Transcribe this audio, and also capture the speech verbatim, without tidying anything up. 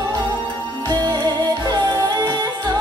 Về thế.